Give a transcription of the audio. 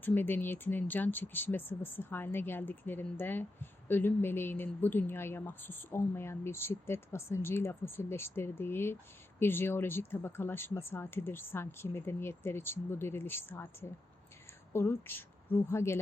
Medeniyetinin can çekişme sıvısı haline geldiklerinde, ölüm meleğinin bu dünyaya mahsus olmayan bir şiddet basıncıyla fosilleştirdiği bir jeolojik tabakalaşma saatidir sanki medeniyetler için bu diriliş saati. Oruç, ruha gelen.